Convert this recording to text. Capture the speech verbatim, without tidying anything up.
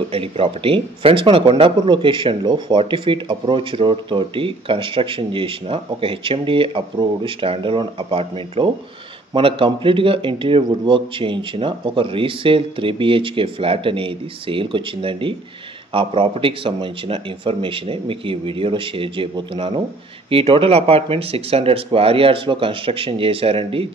Eli property friends, మన కొండాపూర్ లొకేషన్లో forty feet approach road తోటి కన్స్ట్రక్షన్ చేసిన ఒక HMDA approved standalone అపార్ట్మెంట్లో మన కంప్లీట్గా interior wood work చేయించిన ఒక resale three BHK flat అనేది సేల్కి వచ్చిందండి. ఆ ప్రాపర్టీకి సంబంధించిన ఇన్ఫర్మేషనే మీకు ఈ వీడియోలో షేర్ చేయబోతున్నాను. ఈ total apartment six hundred square యార్డ్స్లో construction చేశారండి.